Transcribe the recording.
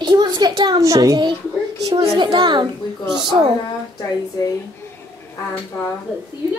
He wants to get down, Daddy. She wants to get down. We've got Isla, Daisy, Amber.